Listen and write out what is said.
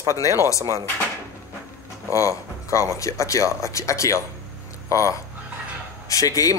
Espada nem é nossa, mano. Ó, calma, aqui, aqui, ó. Aqui, aqui, ó. Ó. Cheguei.